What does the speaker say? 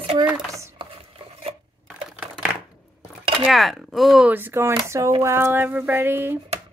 This works. Yeah. Oh, it's going so well, everybody.